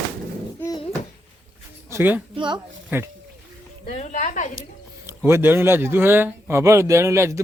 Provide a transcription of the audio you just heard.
શું કે? હેડ. હવે દેણું લા જીધું હે, હવે દેણું લા જીધું.